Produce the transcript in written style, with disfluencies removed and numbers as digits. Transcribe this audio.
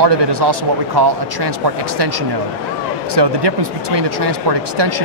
Part of it is also what we call a transport extension node. So the difference between a transport extension